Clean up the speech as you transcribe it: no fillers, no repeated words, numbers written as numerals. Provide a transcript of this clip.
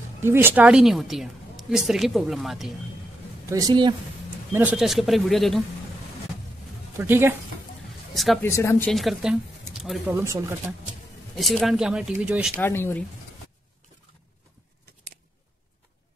TV start ही नहीं होती है, इस तरह की प्रॉब्लम आती है। तो इसीलिए मैंने सोचा इसके ऊपर एक वीडियो दे दूँ। तो ठीक है, इसका प्रीसेट हम चेंज करते हैं और ये प्रॉब्लम सोल्व करते हैं। इसी कारण कि हमारी टीवी जो है स्टार्ट नहीं हो रही।